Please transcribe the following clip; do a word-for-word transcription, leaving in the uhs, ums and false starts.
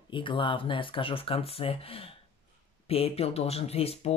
И главное, скажу в конце, пепел должен весь.